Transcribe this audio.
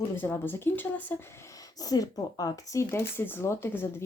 Взяла, бо закінчилася. Сир по акції 10 злотих за 2.